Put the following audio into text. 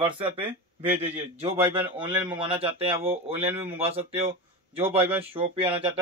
WhatsApp पे भेज दीजिए। जो भाई बहन ऑनलाइन मंगवाना चाहते हैं वो ऑनलाइन भी मंगवा सकते हो। जो भाई बहन शॉप पे आना चाहता है।